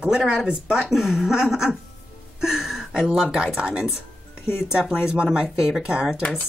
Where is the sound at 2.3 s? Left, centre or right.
Centre.